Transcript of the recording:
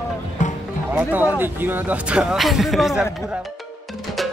Olo to undi giro do to. Bisa pura.